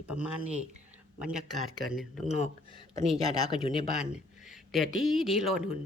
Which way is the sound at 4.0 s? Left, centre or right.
Centre.